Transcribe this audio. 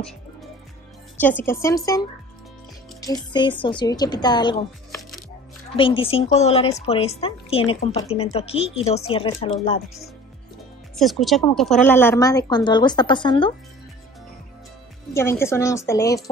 Jessica Simpson. ¿Qué es eso? Se oye que pita algo. $25 por esta. Tiene compartimento aquí y dos cierres a los lados. Se escucha como que fuera la alarma de cuando algo está pasando. Ya ven que suenan los teléfonos.